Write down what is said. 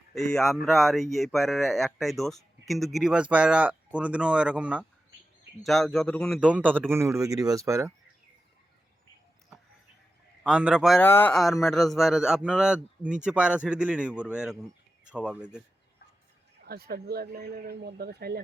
এই আন্ধ্রা আর এই পায়রার একটাই দোষ, কিন্তু গিরিবাজ পায়রা কোনোদিনও এরকম না, যা যতটুকুনি দম ততটুকুনি উঠবে গিরিবাজ পায়রা। আন্ধ্রা পায়রা আর ম্যাড্রাস পায়রা আপনারা নিচে পায়রা ছেড়ে দিলেই নেমে পড়বে, এরকম স্বভাব এদের। আর শর্ট ব্লাড লাইনের ওই মদ্দাটা চাইলে।